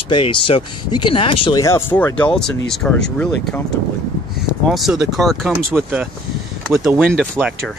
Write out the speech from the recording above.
Space. So you can actually have four adults in these cars really comfortably. Also, the car comes with the wind deflector.